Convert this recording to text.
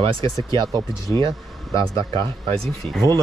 Mas que essa aqui é a top de linha das Dakar, mas enfim.